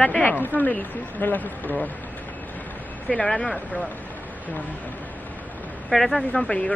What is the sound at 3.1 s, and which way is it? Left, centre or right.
Speech, centre.